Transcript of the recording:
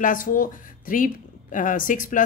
4 3 6 +